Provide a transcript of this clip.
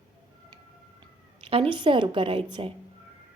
आणि सर्व करायचं आहे.